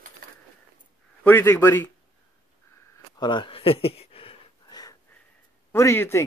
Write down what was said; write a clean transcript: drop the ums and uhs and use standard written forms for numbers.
What do you think, buddy? Hold on. What do you think?